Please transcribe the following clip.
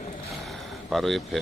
바로 옆에.